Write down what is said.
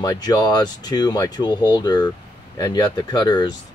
My jaws to my tool holder, and yet the cutter is